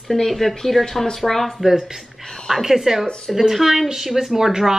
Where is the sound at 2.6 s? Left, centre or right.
Centre.